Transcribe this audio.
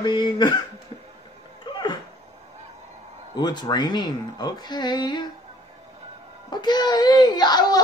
Ooh, it's raining. Okay. Okay. I love.